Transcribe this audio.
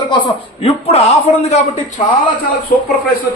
కోసం ఇప్పుడు ఆఫర్ ఉంది కాబట్టి చాలా చాలా సూపర్ ప్రైస్ లో.